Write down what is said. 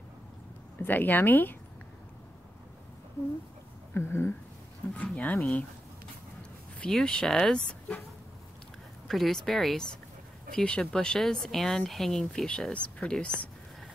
Is that yummy? Mm-hmm. It's yummy. Fuchsias produce berries. Fuchsia bushes and hanging fuchsias produce.